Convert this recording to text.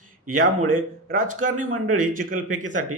यामुळे राजकारणी मंडळी चिखलफेकीसाठी.